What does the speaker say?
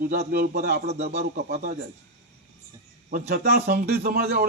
Gujarat level પર આપણા દરબારો કપાતા જાય છે, પણ છતાં સંઘટી સમાજે.